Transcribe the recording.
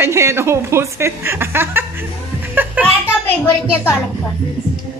Niya yan uubusin. Ah, ito, favorite niya to, alam ko.